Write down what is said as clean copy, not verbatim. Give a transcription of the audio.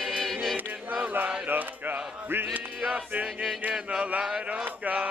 Singing in the light of God. We are singing in the light of God.